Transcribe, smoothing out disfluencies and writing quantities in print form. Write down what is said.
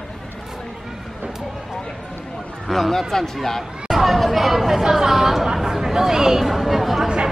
你让他站起来。录影。